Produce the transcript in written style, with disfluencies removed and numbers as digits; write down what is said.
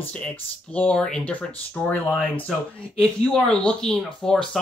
To explore in different storylines. So if you are looking for